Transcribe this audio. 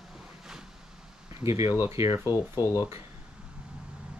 Give you a look here, full look.